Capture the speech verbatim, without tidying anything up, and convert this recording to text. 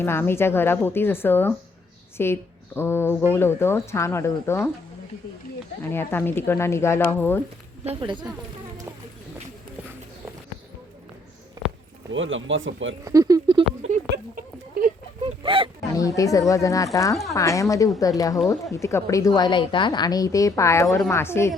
मामीच्या घराभोवतीच असं शेत अ, उगवलं होतं, छान वाटत होतं. आणि आता आम्ही तिकडनं निघालो आहोत. जा पुढे चल. वो लंबा सफर. आणि इथे सर्वजण आता पाण्यामध्ये उतरले आहोत. इथे कपडे धुवायला येतात आणि इथे पायावर मासे.